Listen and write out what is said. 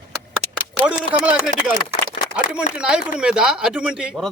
కోడూరు కమలాకర్ రెడ్డి గారు అటువంటి నాయకుడి మీద అటువంటి.